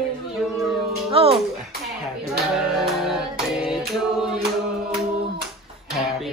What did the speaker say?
โอ้ Happy birthday to you. Happy.